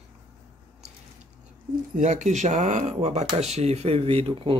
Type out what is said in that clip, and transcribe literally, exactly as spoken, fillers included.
E aqui já o abacaxi fervido com